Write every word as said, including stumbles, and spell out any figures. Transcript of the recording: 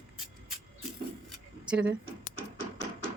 ছেড়ে দে।